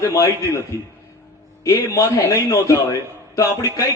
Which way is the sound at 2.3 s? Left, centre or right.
Left.